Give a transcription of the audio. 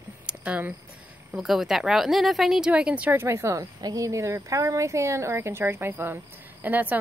We'll go with that route. And then if I need to, I can charge my phone. I can either power my fan or I can charge my phone. And that sounds